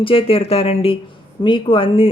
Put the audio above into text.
తీరుతారండి. మీకు అన్ని.